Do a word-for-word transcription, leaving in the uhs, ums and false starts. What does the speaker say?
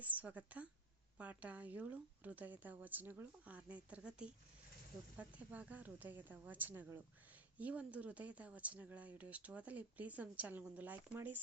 ಸ್ವಾಗತ. ಪಾಠ ಏಳು, ಹೃದಯದ ವಚನಗಳು, ಆರನೇ ತರಗತಿ. ಇದು ಪದ್ಯ ಭಾಗ ಹೃದಯದ ವಚನಗಳು. ಈ ಒಂದು ಹೃದಯದ ವಚನಗಳ ವಿಡಿಯೋ ಇಷ್ಟವಾದಲ್ಲಿ ಪ್ಲೀಸ್ ನಮ್ಮ ಚಾನಲ್ಗೊಂದು ಲೈಕ್ ಮಾಡಿ.